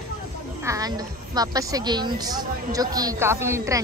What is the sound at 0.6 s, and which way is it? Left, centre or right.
A woman's voice, centre.